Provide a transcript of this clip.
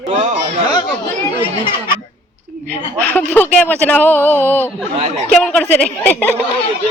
বুকে বসে না, হো হো, হো। কেমন করছে রে?